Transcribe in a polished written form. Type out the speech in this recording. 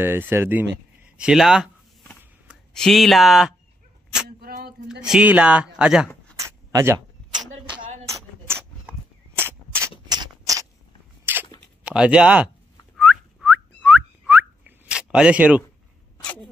सर्दी में। शीला, शीला, शीला, आजा आजा आजा आजा शेरू।